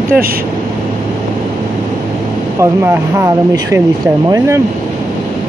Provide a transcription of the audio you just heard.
Az már 3,5 liter majdnem.